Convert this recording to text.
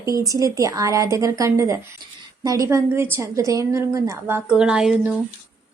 പേജിലെത്തിയ ആരാധകർ കണ്ടത് നടി പങ്കുവച്ച ഹൃദയം നുറുങ്ങുന്ന വാക്കുകളായിരുന്നു.